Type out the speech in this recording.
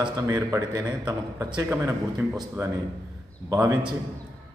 రాష్ట్రం ఏర్పడితేనే తమకు ప్రత్యేకమైన గుర్తింపు వస్తుందని భావించి.